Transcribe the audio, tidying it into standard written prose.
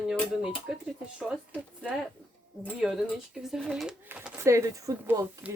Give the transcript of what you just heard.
Одиничка, 36, це дві одинички взагалі. Це йдуть футболки.